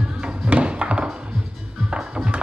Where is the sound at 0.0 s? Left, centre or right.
Right.